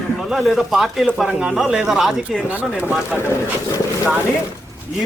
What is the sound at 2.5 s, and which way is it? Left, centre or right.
Speech, right.